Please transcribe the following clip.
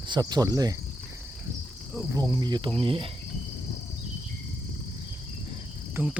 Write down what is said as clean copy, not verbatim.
สับสนเลย วงมีอยู่ตรงนี้ ตรง